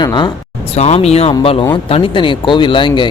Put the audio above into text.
என்னன்னா சுவாமியும் அம்பாலும் தனித்தனி கோவிலாக இங்கே.